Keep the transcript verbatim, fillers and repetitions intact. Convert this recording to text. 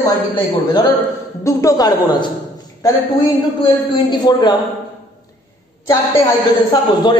Multiply করবে। ধরো দুটো কার্বন আছে, তাহলে two into twelve twenty four gram, চারটে হাইড্রোজেন সাপোজ ধরে।